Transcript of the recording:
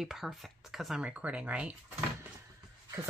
Perfect, because I'm recording, right? Because